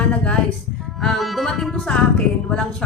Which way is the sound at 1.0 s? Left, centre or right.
Centre.